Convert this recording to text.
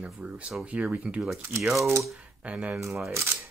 Of Roux. So here we can do like EO and then like